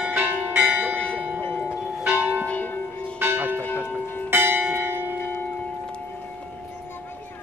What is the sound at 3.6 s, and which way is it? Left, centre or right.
Church bell, left.